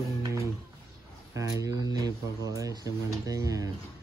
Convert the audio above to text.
Ini kayu nih pokoknya sing penting ya.